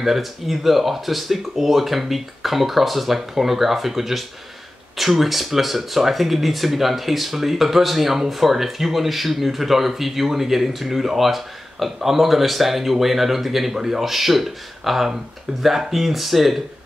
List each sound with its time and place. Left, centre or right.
0.0 s speech: centre